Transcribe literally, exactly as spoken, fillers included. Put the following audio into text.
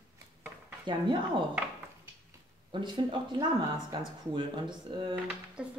Ja, mir auch. Und ich finde auch die Lamas ganz cool. Und das, äh, Das